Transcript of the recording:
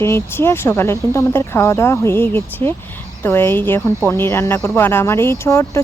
নিচ্ছি। আর সকালের কিন্তু আমাদের খাওয়া দাওয়া হয়ে গেছে। তো এই যে এখন পনির রান্না করবো। আর আমার এই ছোট্ট